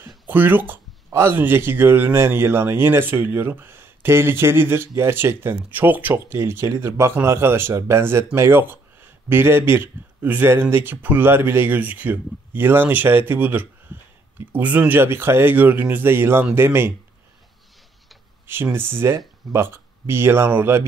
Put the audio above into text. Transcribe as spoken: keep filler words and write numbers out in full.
Kuyruk az önceki görünen yılanı yine söylüyorum. Tehlikelidir. Gerçekten çok çok tehlikelidir. Bakın arkadaşlar, benzetme yok. Birebir üzerindeki pullar bile gözüküyor. Yılan işareti budur. Uzunca bir kaya gördüğünüzde yılan demeyin. Şimdi size bak, bir yılan orada.